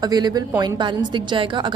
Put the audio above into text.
Available point balance दिख जाएगा। अगर।